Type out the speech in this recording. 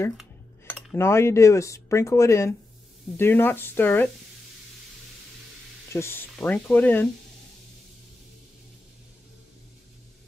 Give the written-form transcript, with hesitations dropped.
And all you do is sprinkle it in. Do not stir it. Just sprinkle it in.